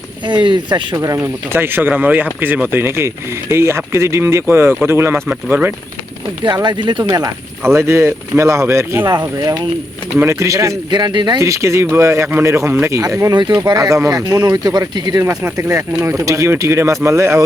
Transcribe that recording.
এই 400 গ্রামের মতো। 400 গ্রাম, ওই হাফ কেজির মতোই নাকি? এই হাফ কেজি ডিম দিয়ে কতগুলো মাছ মারতে পারবেন? আল্লাহ দিলে তো মেলা। আল্লাহ দিলে মেলা হবে আর কি। মেলা হবে এখন। মানে 30 কেজি? গ্যারান্টি নাই। 30 কেজি বা এক মন এরকম নাকি? এক মন হইতেও পারে। আধা মণ। এক মনও হইতে পারে, টিকিটের মাছ মারতে গেলে এক মন হইতে পারে। টিকিটে মাছ মারলে।